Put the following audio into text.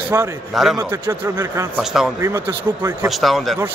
Stvari, vi imate četiri Amerikanca. Pa šta onda? Vi imate skupu ekipu. Pa šta onda?